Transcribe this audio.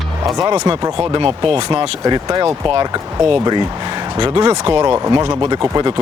А зараз ми проходимо повз наш рітейл-парк «Обрій». Вже дуже скоро можна буде купити тут.